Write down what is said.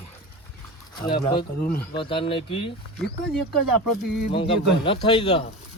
આવું ના કરું ને. બધા નહીં પી. એક જ આપણે પીવી, બીજી એક જ. મંગા મને થઈ જા.